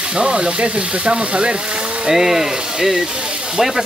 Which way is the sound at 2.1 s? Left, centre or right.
Centre.